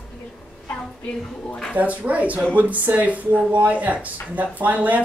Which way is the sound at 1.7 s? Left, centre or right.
Right.